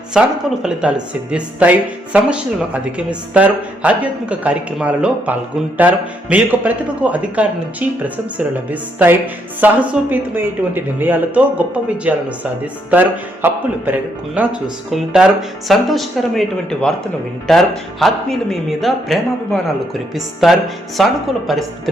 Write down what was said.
సానుకూల ఫలితాలు సిద్ధిస్తాయి. సమస్యలను అధిగమిస్తారు. ఆధ్యాత్మిక కార్యక్రమాలలో పాల్గొంటారు. మీ యొక్క ప్రతిభకు అధికారం నుంచి ప్రశంసలు లభిస్తాయి. సాహసోపేతమైనటువంటి నిర్ణయాలతో గొప్ప విజయాలను సాధిస్తారు. అప్పులు పెరగకుండా చూసుకుంటారు. సంతోషకరమైనటువంటి వార్తను వింటారు. ఆత్మీయులు మీ మీద ప్రేమాభిమానాలు కురిపిస్తారు. సానుకూల పరిస్థితులు.